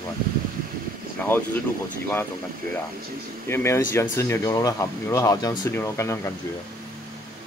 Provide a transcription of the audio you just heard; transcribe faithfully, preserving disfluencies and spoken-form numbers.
欢。然后就是入口即化那种感觉啦，因为没人喜欢吃牛牛肉好牛肉好这样吃牛肉干那种感觉。